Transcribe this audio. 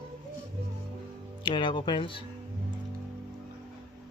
এই দেখো ফ্রেন্ডস।